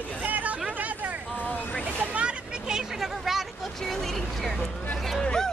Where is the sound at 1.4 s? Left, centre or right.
Left.